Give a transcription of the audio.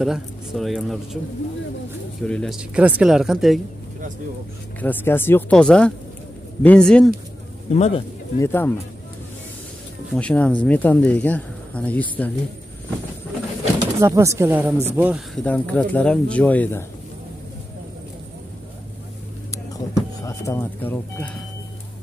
So'raganlar uchun ko'ringlarchi. Kraskalari qanday? Kraska yo'q. Kraskasi yo'q, toza. Benzin nimada? Metanmi? Mashinamiz metanda ekan. Mana 100 talik. Zapaskalarimiz bor, domkratlar ham joyida. Xo'p, avtomat korobka.